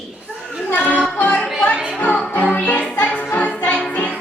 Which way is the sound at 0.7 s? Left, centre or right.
Left.